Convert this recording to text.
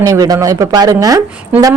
பண்ணி விடணும். இப்போ பாருங்க, இந்த